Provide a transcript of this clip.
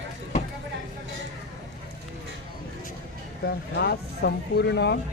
तर हा संपूर्ण.